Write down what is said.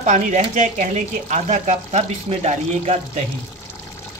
पानी रह जाए, कह लें कि आधा कप, तब इसमें डालिएगा दही।